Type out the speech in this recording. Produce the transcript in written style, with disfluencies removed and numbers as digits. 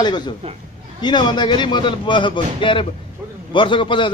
हालेको छु। किन भन्दाखेरि म त के अरे वर्षको 50।